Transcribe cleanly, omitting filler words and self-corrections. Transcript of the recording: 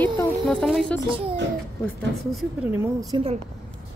¿No está muy sucio? Pues está sucio, pero ni modo, siéntalo.